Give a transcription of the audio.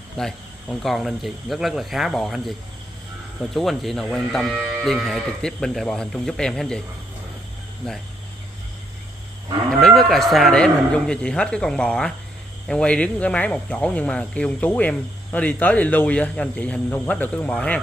Đây con anh chị, rất rất là khá bò anh chị. Cô chú anh chị nào quan tâm liên hệ trực tiếp bên trại bò Thành Trung giúp em ha anh chị. Này, em đứng rất là xa để em hình dung cho chị hết cái con bò á. Em quay đứng cái máy một chỗ nhưng mà kêu ông chú em nó đi tới đi lui á cho anh chị hình dung hết được cái con bò ha.